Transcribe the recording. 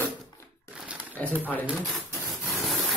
ऐसे फाड़ेंगे।